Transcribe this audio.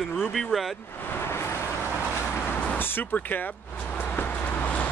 In ruby red, super cab.